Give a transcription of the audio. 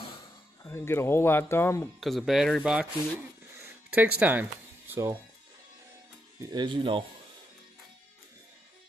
I didn't get a whole lot done because the battery box, it takes time. So, as you know.